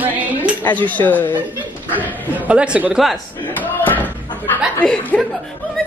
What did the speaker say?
As you should. Alexa, go to class.